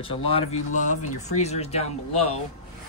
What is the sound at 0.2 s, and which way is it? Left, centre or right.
Speech, centre.